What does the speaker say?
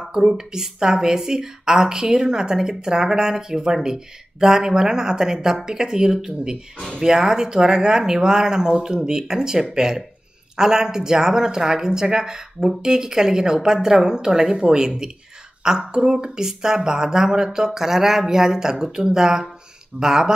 అక్రూట్, పిస్తా వేసి ఆ ఖీరును అతనికి త్రాగడానికి ఇవ్వండి. దాని వలన అతని దప్పిక తీరుతుంది, వ్యాధి త్వరగా నివారణమవుతుంది అని చెప్పారు. అలాంటి జావను త్రాగించగా బుట్టీకి కలిగిన ఉపద్రవం తొలగిపోయింది. అక్రూట్, పిస్తా, బాదాములతో కలరా వ్యాధి తగ్గుతుందా? బాబా.